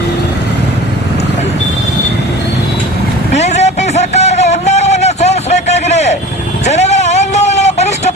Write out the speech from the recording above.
BJP ಸರ್ಕಾರದ ಹುನ್ನಾರವನ್ನು ಸೋಲಿಸಬೇಕಾಗಿದೆ. ಜನಗಳ ಆಂದೋಲನದ ಬಲಿಷ್ಠ.